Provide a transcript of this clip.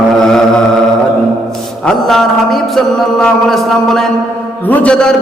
আল্লাহর হাবিব সাল্লাল্লাহু আলাইহি ওয়াসাল্লাম বলেন, রোজাদার।